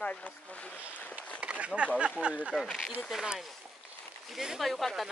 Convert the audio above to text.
なんかアルコール入れたの？入れてないの。入れればよかったな。